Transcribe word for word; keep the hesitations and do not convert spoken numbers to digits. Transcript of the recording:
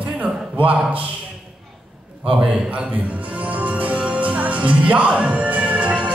Sino? Watch. Okay, Alvin. Yan!